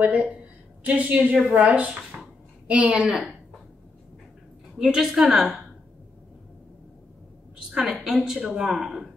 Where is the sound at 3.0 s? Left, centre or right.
Centre.